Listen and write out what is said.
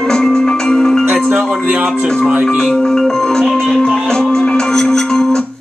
It's not one of the options, Mikey. Maybe a dog?